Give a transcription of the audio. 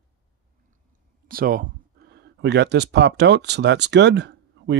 So we got this popped out, so that's good. We